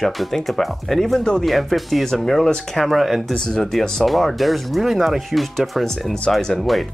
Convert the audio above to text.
You have to think about. And even though the M50 is a mirrorless camera and this is a DSLR, there's really not a huge difference in size and weight.